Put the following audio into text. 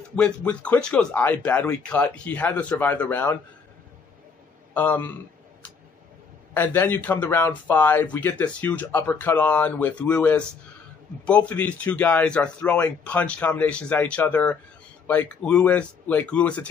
With Klitschko's eye badly cut, he had to survive the round. And then you come to round 5, we get this huge uppercut on with Lewis. Both of these two guys are throwing punch combinations at each other. Like Lewis.